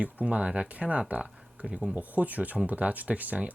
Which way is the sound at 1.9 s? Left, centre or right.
Right.